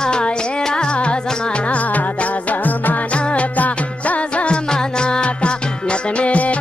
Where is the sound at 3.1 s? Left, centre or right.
Left.